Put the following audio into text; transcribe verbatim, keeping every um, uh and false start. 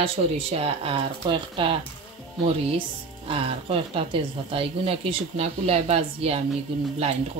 সরিষা আর কয়েকটা মরিচ আর কয়েকটা তেজপাতা, এগুলো কি শুকনা কুলায় বাজিয়ে আমি এগুন ব্লাইন্ড।